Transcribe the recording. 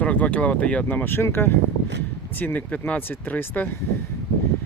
42 кВт є одна машинка. Цінник 15 300.